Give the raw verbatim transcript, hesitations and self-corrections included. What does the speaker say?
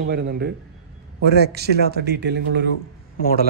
വരുന്നുണ്ട്. ഒരു രക്ഷയില്ലാത്ത ഡീറ്റെയിലിംഗ് ഉള്ളൊരു മോഡലാണ്.